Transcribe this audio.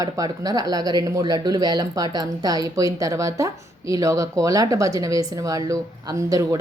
పాడుకున్నారు. అలాగా 2-3 లడ్డూలు వేలం పాట అంతా అయిపోయిన తర్వాత ఈలోగా కోలాట భజన వేసిన వాళ్ళు అందరూ కూడా.